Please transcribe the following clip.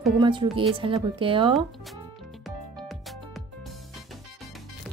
고구마 줄기 잘라볼게요.